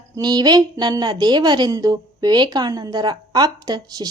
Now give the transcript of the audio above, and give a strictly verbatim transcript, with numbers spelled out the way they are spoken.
ನೀವೇ ನನ್ನ ದೇವರೆಂದು ವಿವೇಕಾನಂದರ ಆಪ್ತ ಶಿಷ್ಯ.